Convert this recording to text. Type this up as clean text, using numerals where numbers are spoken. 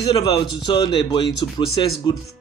Instead of her to turn Ebonyi to process good.